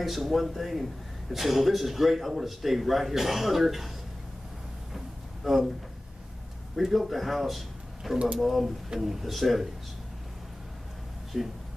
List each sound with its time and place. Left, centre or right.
0.0 s speech: centre
4.9 s a sound: centre
6.8 s a man's voice: centre
11.3 s speech: centre